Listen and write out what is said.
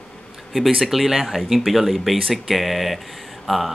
佢 basically 咧係已經俾咗你 basic 嘅。